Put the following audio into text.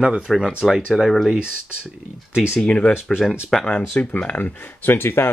Another 3 months later, they released DC Universe Presents Batman Superman. So in